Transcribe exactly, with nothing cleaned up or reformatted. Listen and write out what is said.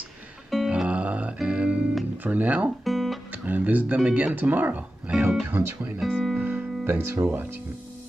Uh, and for now, and visit them again tomorrow. I hope you'll join us. Thanks for watching.